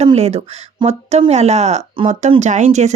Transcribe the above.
లేదు. మొత్తం అలా మొత్తం జాయిన్ చేసే.